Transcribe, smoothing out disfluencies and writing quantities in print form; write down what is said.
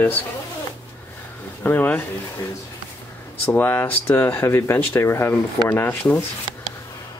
Disc. Anyway, it's the last heavy bench day we're having before nationals.